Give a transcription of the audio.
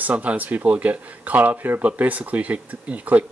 Sometimes people get caught up here, but basically you click